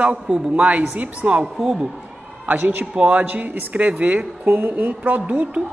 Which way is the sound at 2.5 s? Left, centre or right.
Right.